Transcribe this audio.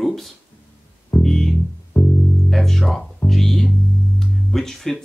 Groups E, F sharp, G, which fits.